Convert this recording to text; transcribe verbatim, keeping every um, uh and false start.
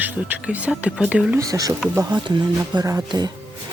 Штучки взяти, подивлюся, щоб і багато не набирати.